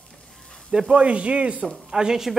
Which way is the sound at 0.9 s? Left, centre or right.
Right.